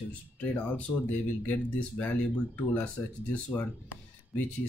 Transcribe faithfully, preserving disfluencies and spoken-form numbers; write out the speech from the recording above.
Trade also, they will get this valuable tool as such, this one, which is.